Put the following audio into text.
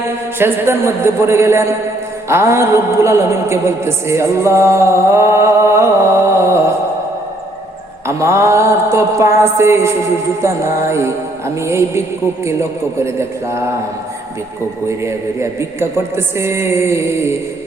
সেজদার মধ্যে পড়ে গেলেন আর রব্বুল আলামিনকে বলতেছে, আল্লাহ, আমার তো পা আছে, শুধু জুতা নাই। আমি এই ভিক্ষুককে লক্ষ্য করে দেখলাম, ভিক্ষুক ঘুরিয়া ঘুরিয়া ভিক্ষা করতেছে।